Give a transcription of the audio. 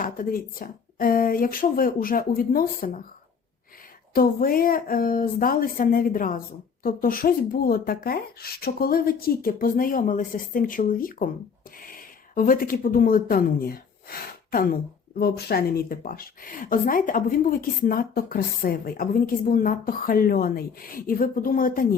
Дивіться, якщо ви вже у відносинах, то ви здалися не відразу. Тобто щось було таке, що коли ви тільки познайомилися з цим чоловіком, ви такі подумали: та ну ні, та ну, вообще не мій типаж. От знаєте, або він був якийсь надто красивий, або він якийсь був надто хальоний, і ви подумали, та ні.